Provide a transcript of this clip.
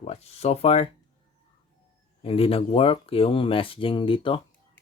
Watch. So far, hindi nag-work yung messaging dito.